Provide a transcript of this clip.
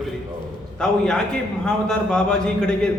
ತಾವು ಯಾಕೆ ಮಹಾವತಾರ್ ಬಾಬಾಜಿ ಕಡೆಗೆ?